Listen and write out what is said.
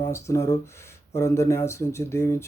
రాస్తున్నారు. వారందరినీ ఆశ్రయించి దీవించి.